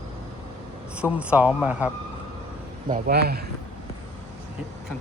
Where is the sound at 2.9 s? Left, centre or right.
Right.